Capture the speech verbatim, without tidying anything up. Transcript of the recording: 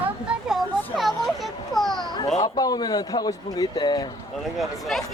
아빠 저거 타고 싶어. 아빠 오면은 타고 싶은 거 있대.